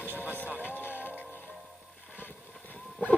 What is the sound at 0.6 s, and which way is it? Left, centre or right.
Music, left.